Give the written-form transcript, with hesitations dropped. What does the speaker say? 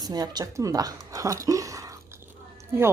Yapacaktım da. Yok.